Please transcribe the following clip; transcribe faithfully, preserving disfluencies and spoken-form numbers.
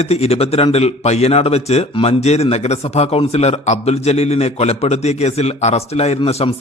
ഇരുപത്തിരണ്ടിൽ പയ്യനാട് വെച്ച് മഞ്ചേരി നഗരസഭാ കൌൺസിലർ അബ്ദുൽ ജലീലിനെ കൊലപ്പെടുത്തിയ കേസിൽ അറസ്റ്റിലായിരുന്ന.